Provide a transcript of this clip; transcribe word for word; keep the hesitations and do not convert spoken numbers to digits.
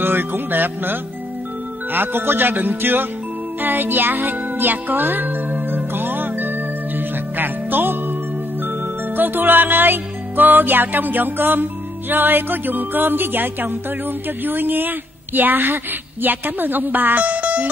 Người cũng đẹp nữa. À, cô có gia đình chưa? À, dạ, dạ có. Có, vậy là càng tốt. Cô Thu Loan ơi, cô vào trong dọn cơm, rồi cô dùng cơm với vợ chồng tôi luôn cho vui nghe. Dạ, dạ cảm ơn ông bà.